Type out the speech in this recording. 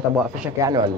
طب واقفشك يعني ولا؟